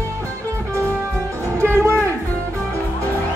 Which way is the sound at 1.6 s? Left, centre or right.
Right.